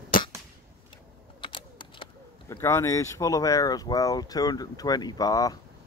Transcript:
The gun is full of air as well, 220 bar.